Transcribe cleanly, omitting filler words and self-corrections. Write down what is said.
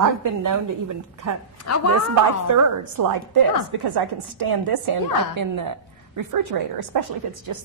I've been known to even cut this by thirds like this because I can stand this end up in the refrigerator, especially if it's just